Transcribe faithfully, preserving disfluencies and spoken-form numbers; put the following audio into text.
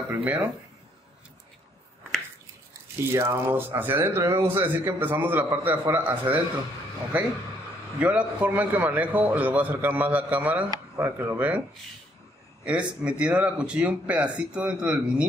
Primero. Y ya vamos hacia adentro. A mí me gusta decir que empezamos de la parte de afuera hacia adentro, ¿ok? Yo la forma en que manejo, les voy a acercar más la cámara para que lo vean, es metiendo la cuchilla un pedacito dentro del vinil.